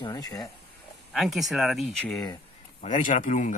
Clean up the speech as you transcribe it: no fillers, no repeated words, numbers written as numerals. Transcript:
C'è, anche se la radice magari c'era più lunga.